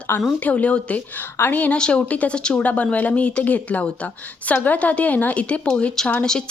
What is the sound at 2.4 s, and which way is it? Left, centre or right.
Speech, centre.